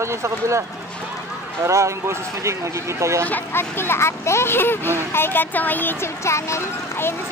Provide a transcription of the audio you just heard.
Sa kabila. Para yung boses mo, Jing, nakikita yan. Shout out kila ate. Welcome to my YouTube channel. Ayun.